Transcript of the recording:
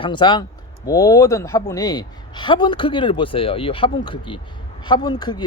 항상 모든 화분이 화분 크기를 보세요. 이 화분 크기. 화분 크기.